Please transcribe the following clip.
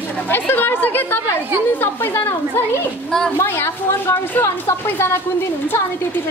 यस्तो गर्छु कि तपाईँहरू जुन दिन सबैजना हुन्छ नि, म यहाँ फोन गर्छु अनि सबैजना कुन दिन हुन्छ अनि त्यति।